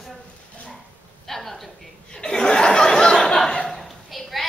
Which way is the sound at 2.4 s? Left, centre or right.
Left.